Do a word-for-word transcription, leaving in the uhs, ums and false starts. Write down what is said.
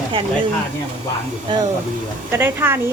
แผ่นหนึ่ง ได้ท่าเนี่ยมันวางอยู่ เออ พอดีเลย ก็ได้ท่านี้